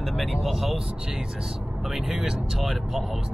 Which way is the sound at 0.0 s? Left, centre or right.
Centre.